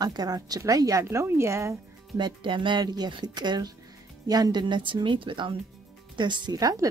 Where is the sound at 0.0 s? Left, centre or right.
Right.